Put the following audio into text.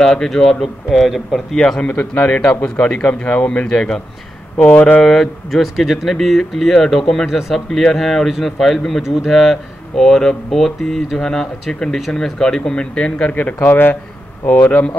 आके जो आप लोग जब पड़ती है आखिर में तो इतना रेट आपको इस गाड़ी का जो है वो मिल जाएगा। और जो इसके जितने भी क्लियर डॉक्यूमेंट्स हैं सब क्लियर हैं, ओरिजिनल फाइल भी मौजूद है और बहुत ही जो है ना अच्छी कंडीशन में इस गाड़ी को मेंटेन करके रखा हुआ है। और हम।